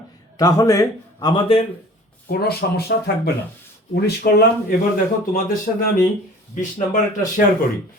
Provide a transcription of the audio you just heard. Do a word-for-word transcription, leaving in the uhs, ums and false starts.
তাহলে আমাদের কোনো সমস্যা থাকবে না। উনিশ করলাম। এবার দেখো, তোমাদের সাথে আমি বিশ নাম্বার একটা শেয়ার করি।